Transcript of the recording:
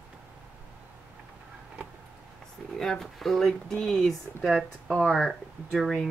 So you have like these that are during